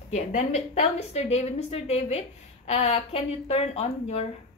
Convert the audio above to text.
Yeah, then tell Mr. David, Mr. David, can you turn on your